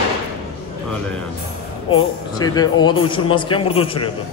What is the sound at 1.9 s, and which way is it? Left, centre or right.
A man's voice, centre.